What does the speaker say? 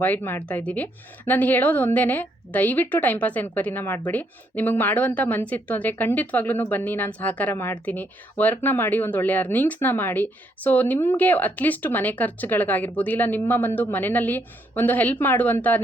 Avoid ಮಾಡ್ತಾ ಇದ್ದೀವಿ. ನಾನು ಹೇಳೋದು ಒಂದೇ, ದಯವಿಟ್ಟು ಟೈಮ್ ಪಾಸ್ ಎನ್ಕ್ವೈರಿನ ಮಾಡಬೇಡಿ. ನಿಮಗೆ ಮಾಡುವಂಥ ಮನಸ್ಸಿತ್ತು ಅಂದರೆ ಖಂಡಿತವಾಗ್ಲೂ ಬನ್ನಿ, ನಾನು ಸಹಕಾರ ಮಾಡ್ತೀನಿ. ವರ್ಕ್ನ ಮಾಡಿ, ಒಂದು ಒಳ್ಳೆಯ ಅರ್ನಿಂಗ್ಸ್ನ ಮಾಡಿ. ಸೊ ನಿಮಗೆ ಅಟ್ಲೀಸ್ಟ್ ಮನೆ ಖರ್ಚುಗಳಿಗಾಗಿರ್ಬೋದು, ಇಲ್ಲ ನಿಮ್ಮ ಒಂದು ಮನೆಯಲ್ಲಿ ಒಂದು ಹೆಲ್ಪ್ ಮಾಡುವಂಥ.